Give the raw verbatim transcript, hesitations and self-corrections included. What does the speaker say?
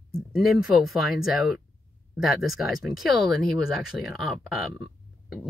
Nympho finds out that this guy's been killed and he was actually an op- um,